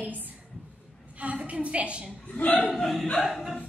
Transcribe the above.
I have a confession.